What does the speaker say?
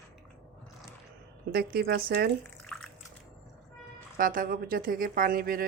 দেখতেই পাচ্ছেন পাতাকপিটা থেকে পানি বেরোয়।